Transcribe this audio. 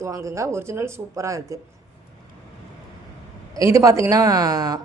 வாங்குங்க. ஒரிஜினல் சூப்பராக இருக்குது. இது பார்த்திங்கன்னா.